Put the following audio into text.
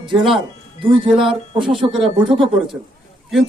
দুই জেলার প্রশাসকেরা বৈঠকও করেছেন, কিন্তু।